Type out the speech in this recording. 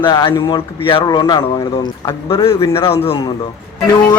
എന്താ അനുമോൾക്ക് PR ഉള്ളതുകൊണ്ടാണോ അങ്ങനെ തോന്നുന്നത്? അക്ബർ വിന്നർ ആവുമെന്ന് തോന്നുന്നുണ്ടോ? ന്യൂ.